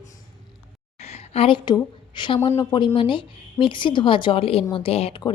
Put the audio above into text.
আর একটু সামান্য পরিমাণে মিক্সি ধোয়া জল এর মধ্যে অ্যাড করে।